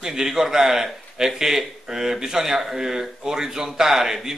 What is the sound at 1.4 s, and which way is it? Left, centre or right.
Speech, centre.